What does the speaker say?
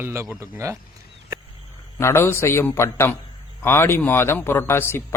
போட்டுக்கோங்க. நடவு செய்யும் பட்டம் ஆடி மாதம் புரட்டாசி.